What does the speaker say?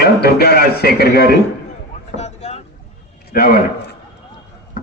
దుర్గా రాజశేఖర్ గారు రావాలి.